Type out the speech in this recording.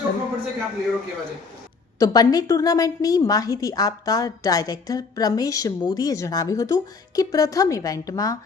ખબર પડશે કે આ પ્લેયરો કેવા છે. તો બંને ટુર્નામેન્ટની માહિતી આપતા ડાયરેક્ટર પ્રમેશ મોદીએ જણાવ્યું હતું કે પ્રથમ ઇવેન્ટમાં